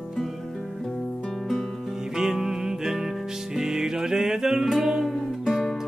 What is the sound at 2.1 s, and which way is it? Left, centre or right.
Music, centre.